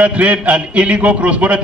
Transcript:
Trade and illegal cross-border.